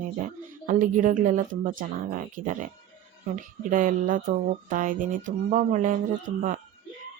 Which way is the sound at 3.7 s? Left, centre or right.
Right.